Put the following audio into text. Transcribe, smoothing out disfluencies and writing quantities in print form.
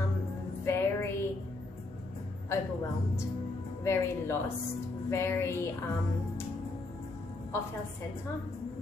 Very overwhelmed, very lost, very off our center.